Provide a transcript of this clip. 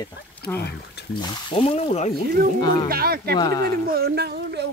아이고, 참나. 못 먹는 건 아니, 뭐. 와.